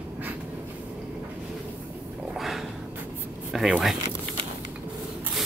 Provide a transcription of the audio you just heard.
Anyway.